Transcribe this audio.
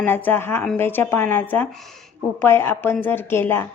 हा आंब्याच्या पानाचा उपाय आपण जर केला.